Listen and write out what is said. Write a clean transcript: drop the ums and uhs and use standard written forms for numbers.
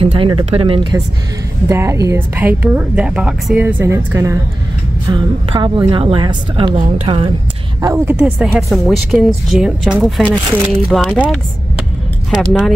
Container to put them in, because that is paper, that box is, and it's gonna probably not last a long time. Oh, look at this. They have some Wishkins Jungle Fantasy blind bags. Have not